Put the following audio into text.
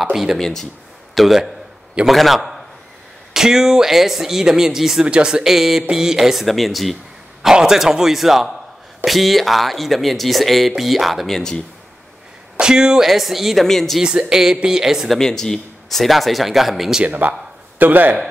的面积，对不对？有没有看到？QSE 的面积是不是就是 ABS 的面积？好，再重复一次啊，PRE 的面积是 ABR 的面积，QSE 的面积是 ABS 的面积，谁大谁小应该很明显了吧？对不对？